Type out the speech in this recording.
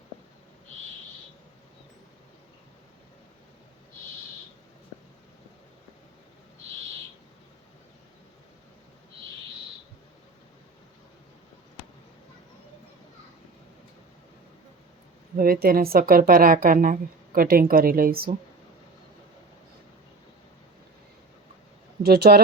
હવે તેને શક્કરપારા આકારના કટિંગ કરી લઈશું. જો ચોરસ.